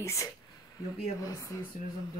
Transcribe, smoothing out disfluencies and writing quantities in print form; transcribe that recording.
You'll be able to see as soon as I'm done.